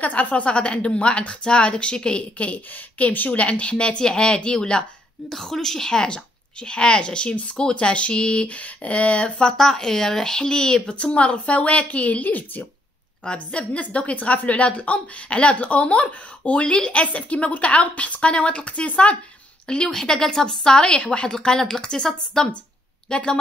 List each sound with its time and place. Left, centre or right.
0.0 s a woman's voice: left
3.1 s a woman's voice: left
3.3 s a woman's voice: left
11.0 s a woman's voice: left
13.2 s a woman's voice: left
19.9 s a woman's voice: centre
21.4 s speech: centre